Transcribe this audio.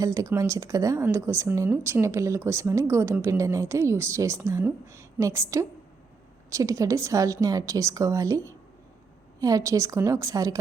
హెల్త్కి మంచిది కదా, అందుకోసం నేను చిన్నపిల్లల కోసమని గోధుమ పిండిని అయితే యూస్ చేస్తున్నాను. నెక్స్ట్ చిటికెడు సాల్ట్ని యాడ్ చేసుకోవాలి. యాడ్ చేసుకొని ఒకసారి.